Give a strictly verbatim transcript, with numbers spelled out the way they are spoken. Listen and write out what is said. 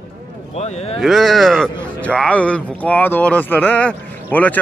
E, ja, buqa devorasizlar a. Bolacha.